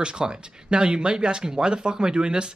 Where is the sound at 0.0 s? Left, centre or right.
Right.